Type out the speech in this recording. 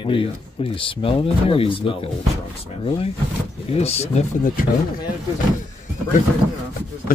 What are you smelling in there? Are you looking? Old trunks, man. Really? You just sniffing the trunk? Yeah, man, it just brings it, you know.